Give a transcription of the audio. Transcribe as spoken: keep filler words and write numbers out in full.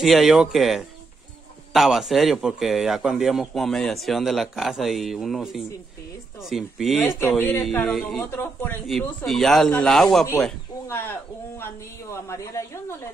Decía yo que estaba serio porque ya cuando íbamos como a mediación de la casa y uno sin, sin pisto, sin pisto es que, mire, y, Caro, nosotros por incluso y, y ya el agua, pues. Un, un anillo a Mariela, yo no le